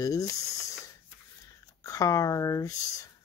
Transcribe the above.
Cars.